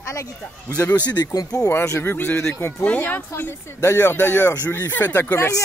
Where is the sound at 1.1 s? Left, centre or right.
Left.